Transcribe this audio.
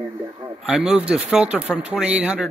I moved the filter from 2800